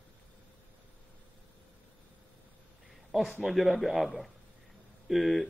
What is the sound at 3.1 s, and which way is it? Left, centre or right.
Speech, centre.